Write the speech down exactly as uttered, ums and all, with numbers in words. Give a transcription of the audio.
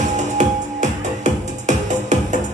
(no speech)